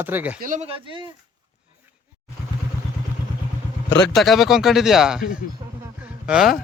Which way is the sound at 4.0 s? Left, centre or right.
Centre.